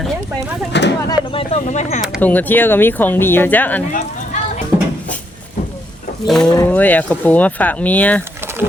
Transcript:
ยังไปมาทางนี้ว่าได้หน่อไม้ต้มหน่อไม้ห่า ถุงกระเที่ยวก็มีของดีอยู่จ้ะอัน โอ้ยเอากระปูมาฝากเมีย